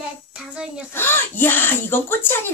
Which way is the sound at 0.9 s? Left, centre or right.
Left.